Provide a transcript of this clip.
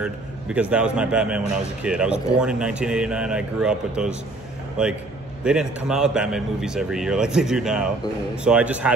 Because that was my Batman when I was a kid. I was born in 1989. I grew up with those, like, they didn't come out with Batman movies every year like they do now. So I just had